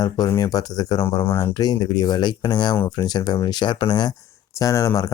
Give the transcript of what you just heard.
பொறுமையாக பார்த்ததுக்கு ரொம்ப ரொம்ப நன்றி. இந்த வீடியோவை லைக் பண்ணுங்கள், உங்கள் friends and family share பண்ணுங்கள், சேனலை மறக்காம.